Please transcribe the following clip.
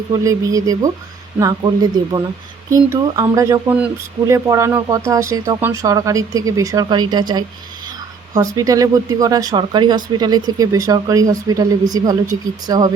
করলে বিয়ে দেবো, না করলে দেবো না। কিন্তু আমরা যখন স্কুলে পড়ানোর কথা আসে তখন সরকারির থেকে বেসরকারিটা চাই। হসপিটালে ভর্তি করা সরকারি হসপিটালের থেকে বেসরকারি হসপিটালে বেশি ভালো চিকিৎসা হবে।